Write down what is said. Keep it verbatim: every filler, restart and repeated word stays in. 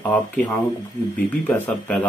आपके यहाँ बेबी पैसा पैदा।